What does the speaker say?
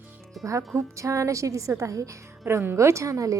पहा, खूप छान अशी दिसत आहे, रंग छान आले.